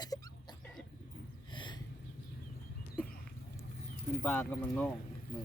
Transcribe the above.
กินปลากับน้องๆมื้อ